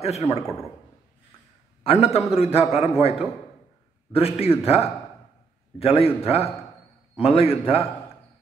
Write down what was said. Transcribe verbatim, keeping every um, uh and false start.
ಯೋಚನೆ ಮಾಡಿಕೊಂಡ್ರು. ಅಣ್ಣ ತಮ್ಮಂದಿರ ಯುದ್ಧ ಪ್ರಾರಂಭವಾಯಿತು. ದೃಷ್ಟಿಯುದ್ಧ, ಜಲಯುದ್ಧ, ಮಲ್ಲಯುದ್ಧ.